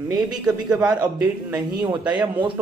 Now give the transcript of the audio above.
मे भी कभी कभार अपडेट नहीं होता या मोस्ट।